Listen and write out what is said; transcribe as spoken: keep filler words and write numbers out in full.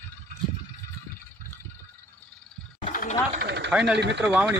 Finally મિત્રો, વાવણી.